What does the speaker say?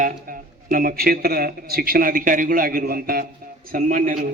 ನಮ್ಮ ಕ್ಷೇತ್ರ ಶಿಕ್ಷಣಾಧಿಕಾರಿಗಳು ಆಗಿರುವಂಥ ಸನ್ಮಾನ್ಯರು.